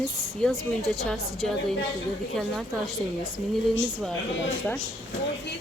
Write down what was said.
Yaz boyunca çark sıcağı dayanıklı dikenler taşlarımız, minilerimiz var arkadaşlar.